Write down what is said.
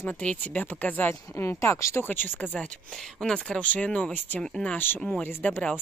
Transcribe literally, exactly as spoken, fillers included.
Смотреть себя, показать. Так, что хочу сказать. У нас хорошие новости. Наш Морис добрался.